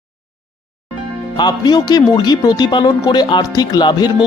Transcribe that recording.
আপনিও কি মুরগি প্রতিপালন করে আর্থিক লাভের মুখ